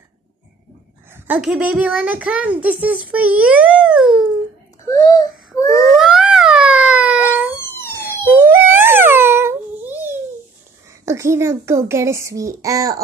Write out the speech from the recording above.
Okay, baby Lena, come. This is for you. Wow! Wow! Okay, now go get a sweet.